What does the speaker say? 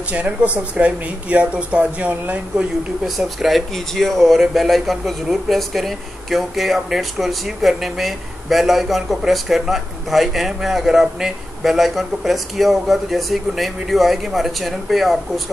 Channel को subscribe नहीं किया तो उस्ताद जी ऑनलाइन को यूट्यूब पे सब्सक्राइब कीजिए और बेल आइकन को ज़रूर प्रेस करें, क्योंकि अपडेट्स को रिसीव करने में बेल आइकन को प्रेस करना इंतहाई अहम है। अगर आपने बेल आइकन को प्रेस किया होगा तो जैसे ही कोई नई वीडियो आएगी हमारे चैनल पे आपको उसका।